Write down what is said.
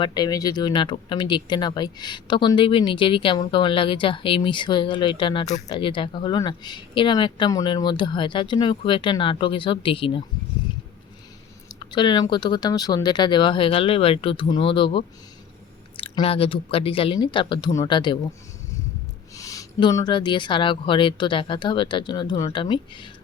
টাইমে যদি ওই নাটকটা আমি দেখতে না পাই, তখন দেখবি নিজেরই কেমন কেমন লাগে, যা এই মিস হয়ে গেল, এটা নাটকটা যে দেখা হলো না, এরম একটা মনের মধ্যে হয়। তার জন্য আমি খুব একটা নাটক এসব দেখি না। চলো, এরম করতে করতে আমার সন্ধেটা দেওয়া হয়ে গেল। এবার একটু ধুনোও দেবো। আগে ধূপকাঠি জ্বালিয়ে নিই, তারপর ধুনোটা দেবো। ধুনোটা দিয়ে সারা ঘরে তো দেখাতে হবে, তার জন্য ধুনোটা আমি।